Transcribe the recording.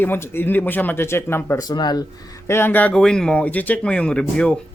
Hindi mo siya ma-check ng personal. Kaya ang gagawin mo, i-check mo yung review.